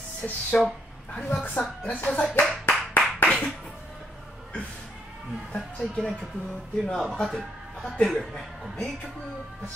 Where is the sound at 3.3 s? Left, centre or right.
Left.